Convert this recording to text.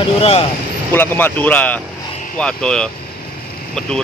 Madura. Pulang ke Madura. Waduh ya. Madura.